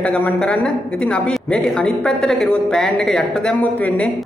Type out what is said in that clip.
ගමන් කරන්න. ඉතින් අපි මේකේ අනිත් පැත්තට කෙරුවොත් පෑන් එක යට දැම්මොත් වෙන්නේ.